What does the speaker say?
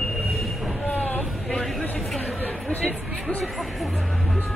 Mais du coup, je suis.